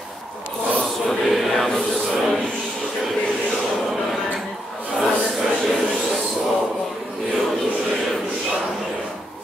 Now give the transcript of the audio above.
Господи, я не достоїн, щоб Ти прийшов до мене, але скажи лише слово, і одужає душа моя.